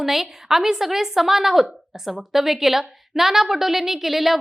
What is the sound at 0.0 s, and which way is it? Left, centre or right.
A woman's voice, centre.